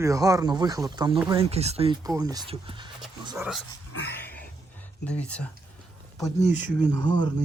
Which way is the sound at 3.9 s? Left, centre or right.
Left.